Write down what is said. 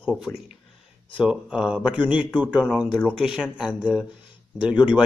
Hopefully. So, but you need to turn on the location and your device.